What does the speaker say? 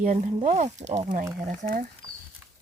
ยนเพิ่นบ่คือออกหน่อยแท้ละซะ